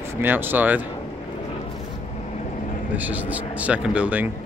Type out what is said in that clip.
From the outside, this is the second building.